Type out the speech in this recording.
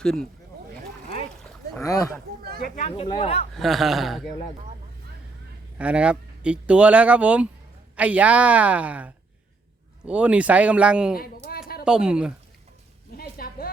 ขึ้น เอา เก็บยังเก็บตัวแล้ว นะครับ อีกตัวแล้วครับผม ไอ้ยา โอ้นี่ไซกำลัง ต้ม ไม่ให้จับเด้อ